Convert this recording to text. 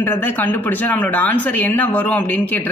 கண்டுபிடிச்சா நம்மளோட ஆன்சர் என்ன வரும் அப்படின்னு கேட்டிருக்காங்க.